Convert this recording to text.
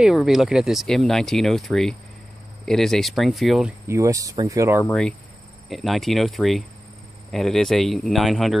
Today we'll be looking at this M1903. It is a Springfield, U.S. Springfield Armory 1903, and it is a 900.